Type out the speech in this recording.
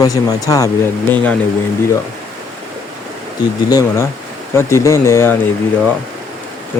Description မှာချထားပြီးတဲ့ link ကနေဝင်ပြီးတော့ဒီ link ပေါ့နော်ကျွန်တော်ဒီ link လေးကနေပြီးတော့။